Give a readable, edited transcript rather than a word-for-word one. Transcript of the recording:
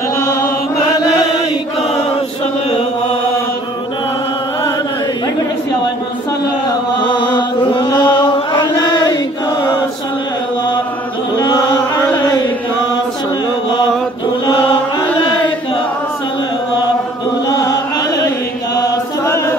سلام علیک صلوات اللہ علیک۔ صلوات اللہ علیک، صلوات اللہ علیک، صلوات اللہ علیک، صلوات۔